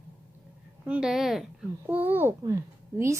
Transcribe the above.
그런데 꼭 위.